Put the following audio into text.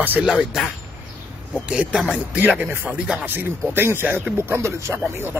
Hacer la verdad. Porque esta mentira que me fabrican así, la impotencia, yo estoy buscándole el saco a mi hijo.